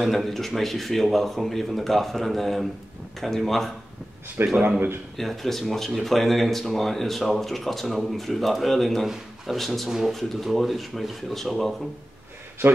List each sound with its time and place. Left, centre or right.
0.0 s speech: centre
4.6 s a man's voice: right
5.1 s speech: centre
12.6 s a man's voice: right